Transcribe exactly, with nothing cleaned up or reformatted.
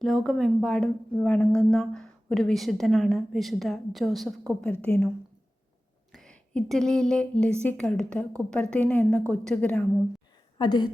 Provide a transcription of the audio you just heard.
ലോകമെമ്പാടും വണങ്ങുന്ന ഒരു വിശുദ്ധനാണ് വിശുദ്ധ ജോസഫ് കുപ്പർത്തീനോ. ഇറ്റലിയിലെ ലെസിക്കടുത്ത് കുപ്പർത്തീനോ എന്ന കൊച്ചു ഗ്രാമം. അദ്ദേഹം.